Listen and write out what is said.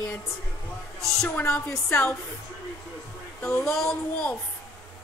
Showing off yourself. The Lone Wolf.